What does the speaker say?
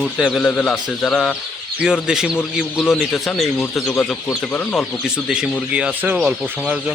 মুহূর্তে অ্যাভেলেবেল আছে। যারা পিওর দেশি মুরগিগুলো নিতে চান এই মুহূর্তে যোগাযোগ করতে পারেন। অল্প কিছু দেশি মুরগি আছে, অল্প সময়ের জন্য।